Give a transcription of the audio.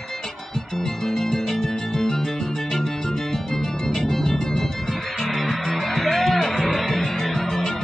(no speech)